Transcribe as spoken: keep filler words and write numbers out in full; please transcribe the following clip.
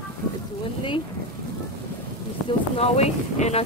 It's windy. It's still snowy, and I